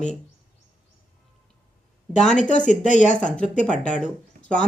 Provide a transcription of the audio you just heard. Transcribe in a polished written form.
దానితో సిద్ధయ్య సంతృప్తి పడ్డాడు. స్వామి.